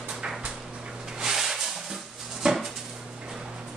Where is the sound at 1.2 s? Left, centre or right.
Centre.